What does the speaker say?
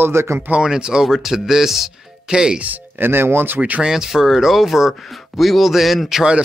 Of the components over to this case. And then once we transfer it over, we will then try to